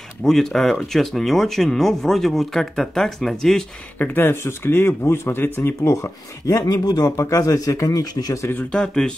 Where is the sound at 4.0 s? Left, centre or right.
Left.